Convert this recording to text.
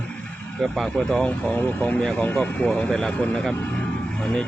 เพื่อปากเพื่อท้องของลูกของเมียของครอบครัวของแต่ละคนนะครับ วันนี้